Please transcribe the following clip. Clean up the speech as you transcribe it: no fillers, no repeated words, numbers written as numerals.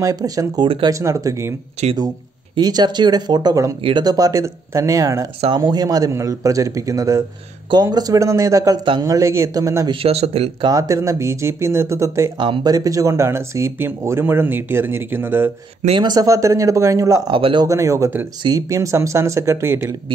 പ്രശാന്ത് കൂടിക്കാഴ്ച നടത്തുകയും ചെയ്തു. ഈ ചർച്ചയുടെ ഫോട്ടോകളും ഇടത് പാർട്ടി തന്നെയാണ് സാമൂഹ്യ മാധ്യമങ്ങളിൽ പ്രചരിപ്പിക്കുന്നത്. കോൺഗ്രസ് വിടുന്ന നേതാക്കൾ തങ്ങളിലേക്ക് എത്തുമെന്ന വിശ്വാസത്തിൽ കാത്തിരുന്ന BJP നേതൃത്വത്തെ അമ്പരപ്പിച്ചുകൊണ്ടാണ് CPM ഒരു മുഴം നീട്ടിയെറിഞ്ഞിരിക്കുന്നത്. നിയമസഭാ തെരഞ്ഞെടുപ്പ് കഴിഞ്ഞുള്ള അവലോകന യോഗത്തിൽ CPM സംസ്ഥാന സെക്രട്ടേറിയറ്റിൽ.